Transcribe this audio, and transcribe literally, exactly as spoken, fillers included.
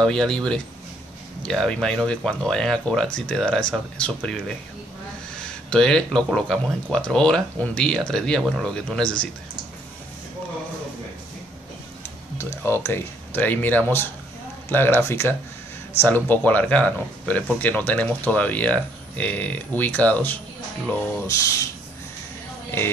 Todavía libre. Ya me imagino que cuando vayan a cobrar sí te dará esa, esos privilegios. Entonces lo colocamos en cuatro horas, un día, tres días, bueno, lo que tú necesites. Entonces, ok, entonces ahí miramos la gráfica, sale un poco alargada, ¿no? Pero es porque no tenemos todavía eh, ubicados los eh,